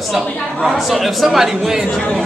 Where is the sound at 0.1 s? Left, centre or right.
Centre.